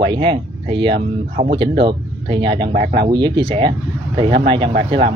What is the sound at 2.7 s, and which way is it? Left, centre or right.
Speech, right.